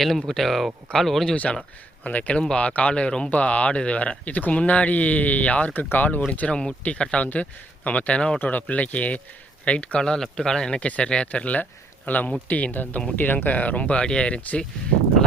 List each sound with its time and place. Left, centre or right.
0.0 s speech: centre
2.0 s speech: left
6.5 s speech: centre
8.4 s speech: left
10.0 s speech: centre
10.8 s speech: left